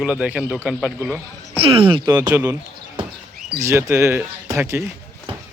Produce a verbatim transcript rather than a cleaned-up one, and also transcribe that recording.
দেখেন দোকানপাটগুলো। তো চলুন যেতে থাকি।